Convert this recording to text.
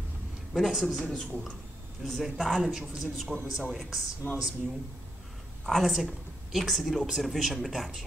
بنحسب ال Z score إزاي؟ تعال نشوف. ال Z score بيساوي X ناقص mu على sigma. X دي ال observation بتاعتي.